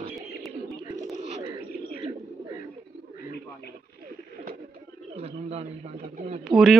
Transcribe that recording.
पूरी।